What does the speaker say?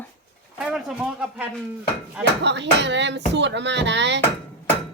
ให้มันเสมอกับแผ่น อย่าเคาะแห้งเลย มันสวดออกมาได้